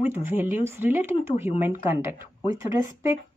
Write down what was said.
With values relating to human conduct with respect.